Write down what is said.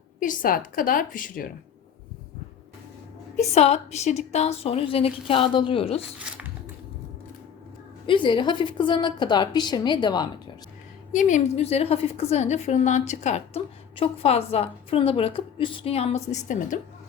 1 saat kadar pişiriyorum. 1 saat pişirdikten sonra üzerindeki kağıdı alıyoruz. Üzeri hafif kızarana kadar pişirmeye devam ediyoruz. Yemeğimizin üzeri hafif kızarınca fırından çıkarttım. Çok fazla fırında bırakıp üstünün yanmasını istemedim.